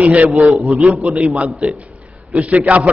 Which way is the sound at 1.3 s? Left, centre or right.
Right.